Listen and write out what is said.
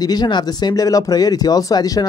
division have the same level of priority. Also, addition.